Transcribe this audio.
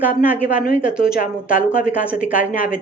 ગામના આગેવાનોએ ગતરોજ આમોદ તાલુકા વિકાસ અધિકારીને આવેદન.